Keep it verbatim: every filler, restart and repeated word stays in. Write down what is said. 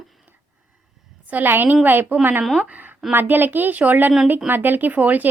So lining వైపు మనము మధ్యలోకి షోల్డర్ నుండి మధ్యలోకి ఫోల్డ్.